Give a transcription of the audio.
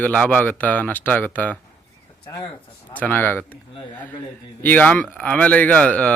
ಲಾಭ ಆಗುತ್ತಾ, ನಷ್ಟ ಆಗುತ್ತಾ? ಚೆನ್ನಾಗಾಗುತ್ತೆ ಸರ್. ಚೆನ್ನಾಗಾಗುತ್ತೆ. ಈಗ ಆಮೇಲೆ ಈಗ.